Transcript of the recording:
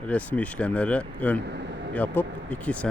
Resmi işlemlere ön yapıp 2 sene.